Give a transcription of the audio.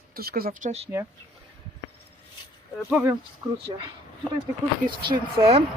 Troszkę za wcześnie. Powiem w skrócie. Tutaj w tej krótkiej skrzynce.